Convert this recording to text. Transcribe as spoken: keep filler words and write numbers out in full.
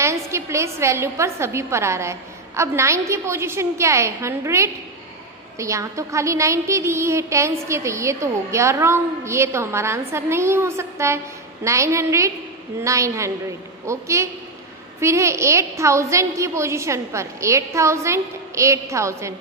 Tense के place value पर सभी पर आ रहा है। अब नाइन की पोजीशन क्या है, हंड्रेड, तो यहाँ तो खाली नाइन्टी दी है टेंस के, तो ये तो हो गया रॉन्ग, ये तो हमारा आंसर नहीं हो सकता है। Nine hundred, nine hundred, okay. फिर है एट थाउजेंड की पोजीशन पर eight thousand, eight thousand.